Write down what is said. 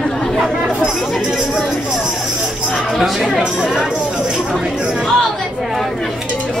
Coming, coming, coming, coming, coming.